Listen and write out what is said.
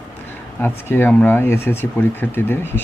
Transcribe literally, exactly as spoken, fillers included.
আজকে আমরা এসএসসি পরীক্ষার্থীদের।